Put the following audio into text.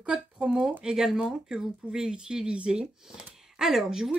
Code promo également que vous pouvez utiliser. Alors, je vous